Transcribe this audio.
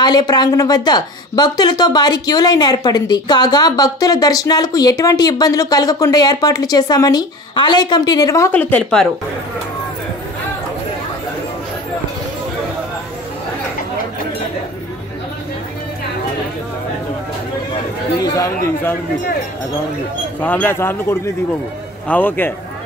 ఆలయ ప్రాంగణం వద్ద భక్తులతో భారీ క్యూలైన్ ఏర్పడింది. కాగా భక్తుల దర్శనాలకు ఎటువంటి ఇబ్బందులు కలగకుండా ఏర్పాట్లు చేశామని ఆలయ కమిటీ నిర్వాహకులు తెలిపారు. స్వామిని కొడుకుని తీ బాబు. ఓకే.